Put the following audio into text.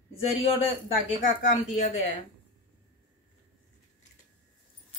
जरी और धागे का काम दिया गया है।